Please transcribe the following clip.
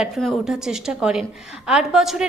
প্ল্যাটফর্মে ওঠার চেষ্টা করেন। 8 বছরের।